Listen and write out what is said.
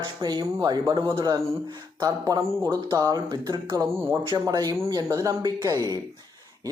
லட்சுமியையும் வழிபடுவதுடன் தர்ப்பணம் கொடுத்தால் பித்ருக்களும் மோட்சமடையும் என்பது நம்பிக்கை.